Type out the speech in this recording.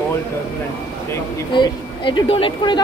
একটু ডোনেট করে দাও।